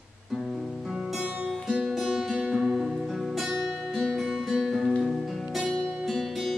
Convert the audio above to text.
(no speech)